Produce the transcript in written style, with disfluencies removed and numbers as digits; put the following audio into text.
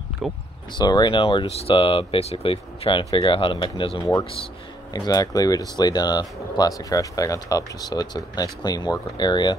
Cool. So right now we're just basically trying to figure out how the mechanism works exactly. We just laid down a plastic trash bag on top just so it's a nice clean work area.